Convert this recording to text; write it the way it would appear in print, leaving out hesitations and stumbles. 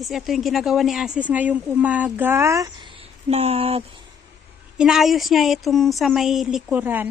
Ito yung ginagawa ni Asis ngayong umaga. Inaayos niya itong sa may likuran.